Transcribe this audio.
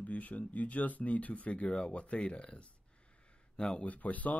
Distribution, you just need to figure out what theta is. Now with Poisson